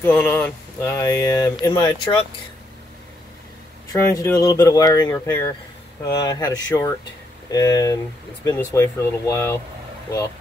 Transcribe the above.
Going on? I am in my truck trying to do a little bit of wiring repair. I had a short and it's been this way for a little while. Well,